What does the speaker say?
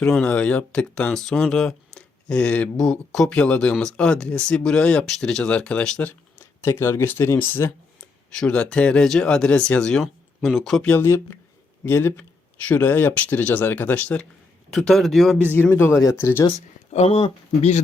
Tron ağı yaptıktan sonra bu kopyaladığımız adresi buraya yapıştıracağız arkadaşlar. Tekrar göstereyim size. Şurada TRC adres yazıyor. Bunu kopyalayıp gelip şuraya yapıştıracağız arkadaşlar. Tutar diyor, biz 20 dolar yatıracağız. Ama bir